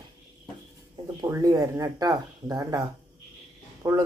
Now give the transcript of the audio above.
ഇത് പുള്ളി വരണം കേട്ടോ. ഇതാണ്ടോ.